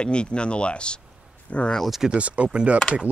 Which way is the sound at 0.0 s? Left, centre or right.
Left.